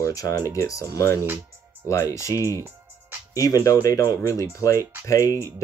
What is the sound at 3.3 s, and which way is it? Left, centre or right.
Speech, left.